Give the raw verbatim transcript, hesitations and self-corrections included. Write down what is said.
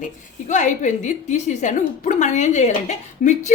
ఇగో అయిపోయింది, తీసేసాను. ఇప్పుడు మనం ఏం చేయాలంటే మిర్చి.